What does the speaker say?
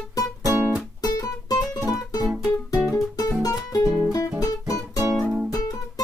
(no speech)